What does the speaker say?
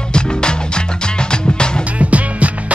(no speech)